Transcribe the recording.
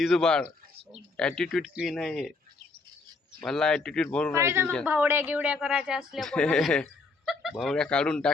बाळ attitude queen आहे, Bhalla attitude भरून पाहिजे मग राहते. भावड्या गिवड्या करायच्या असल्या कोणाला. भावड्या काढून टाक.